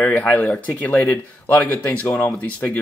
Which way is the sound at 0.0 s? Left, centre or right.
Centre.